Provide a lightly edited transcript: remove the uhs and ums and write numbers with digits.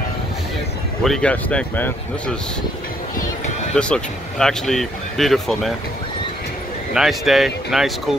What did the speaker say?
What do you guys think, man? This looks actually beautiful, man. Nice day, nice cool.